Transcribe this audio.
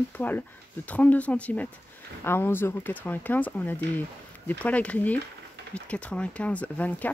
Poêle de 32 cm à 11,95 €. On a des poêles à griller, 8,95 €, 24.